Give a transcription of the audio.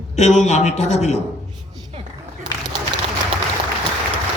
এবং আমি টাকা পেলাম।